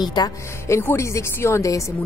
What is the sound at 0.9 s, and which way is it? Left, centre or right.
Speech, left.